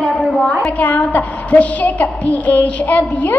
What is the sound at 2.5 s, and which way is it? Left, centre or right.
Child singing, left.